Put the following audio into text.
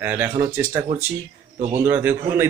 দেখানোর চেষ্টা করছি। তো বন্ধুরা দেখুন।